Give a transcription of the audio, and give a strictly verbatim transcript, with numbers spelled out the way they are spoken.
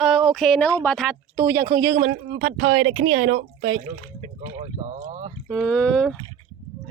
เออโอเคเนอะบาทัดตูยังคงยืงมันพัดเพยได้គ្នាហើយเนาะไป เป็นกองอส อืม។